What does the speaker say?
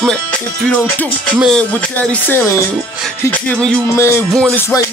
Man, if you don't do, man, what daddy telling you, he giving you, man, warnings right.